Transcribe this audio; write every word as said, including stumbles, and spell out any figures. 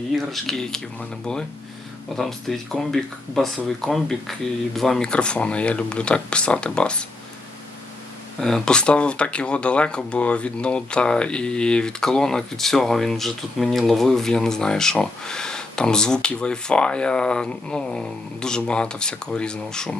Іграшки, які в мене були. Отам стоїть комбік, басовий комбік і два мікрофони. Я люблю так писати бас. Е, Поставив так його далеко, бо від ноута і від колонок, від всього він вже тут мені ловив, я не знаю що. Там звуки Wi-Fi, ну, дуже багато всякого різного шуму.